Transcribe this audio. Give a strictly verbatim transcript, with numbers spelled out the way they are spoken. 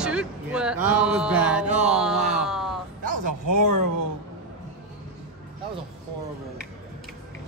Shoot. Yeah, that was bad. Oh, wow. That was a horrible. That was a horrible.